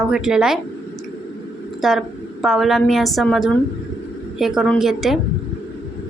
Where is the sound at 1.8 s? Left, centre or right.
Centre.